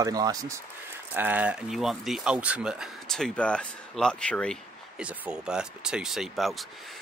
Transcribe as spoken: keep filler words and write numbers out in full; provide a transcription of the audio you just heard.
Driving license, uh, and you want the ultimate two-berth luxury. It's a four-berth, but two seat belts.